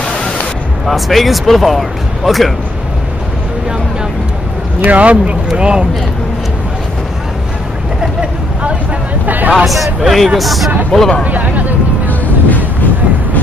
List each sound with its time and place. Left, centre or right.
0.8 s speech: centre
4.8 s speech: right
9.2 s hubbub: right
9.7 s speech: centre
11.2 s speech: right
12.1 s vehicle: left